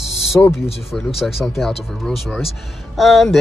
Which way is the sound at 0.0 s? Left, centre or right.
Centre.